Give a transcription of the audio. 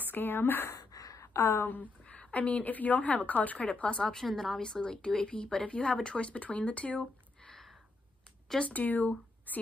Scam. I mean, if you don't have a College Credit Plus option, then obviously like do AP, but if you have a choice between the two, just do